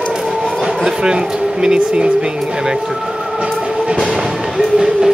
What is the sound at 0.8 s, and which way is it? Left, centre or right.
Speech, centre.